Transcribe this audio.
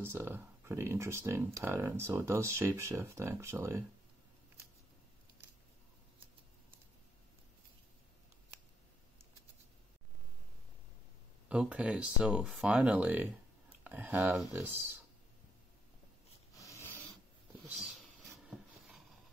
This is a pretty interesting pattern. So it does shapeshift actually. Okay, so finally I have this.